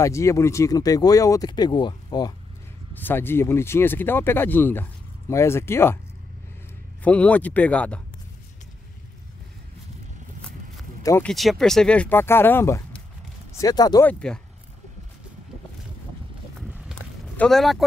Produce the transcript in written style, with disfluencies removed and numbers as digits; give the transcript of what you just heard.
Sadia bonitinha que não pegou e a outra que pegou, ó. Sadia bonitinha, essa aqui dá uma pegadinha ainda. Mas essa aqui, ó, foi um monte de pegada. Então aqui tinha percevejo pra caramba. Você tá doido, Pia? Então daí lá.